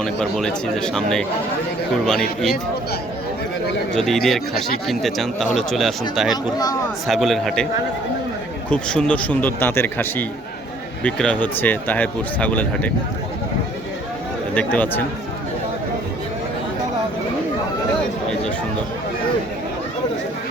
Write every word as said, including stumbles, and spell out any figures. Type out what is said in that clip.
অনেকবার বলেছি যে সামনে কুরবানির ঈদ, যদি ঈদের খাসি কিনতে চান তাহলে চলে আসুন তাহেরপুর ছাগলের হাটে। খুব সুন্দর সুন্দর দাঁতের খাসি বিক্রয় হচ্ছে তাহেরপুর ছাগলের হাটে, দেখতে পাচ্ছেন এই যে সুন্দর।